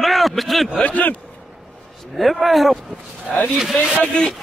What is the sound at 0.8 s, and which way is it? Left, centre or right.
Speech, left.